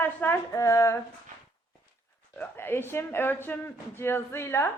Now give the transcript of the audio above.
Arkadaşlar eşim ölçüm cihazıyla.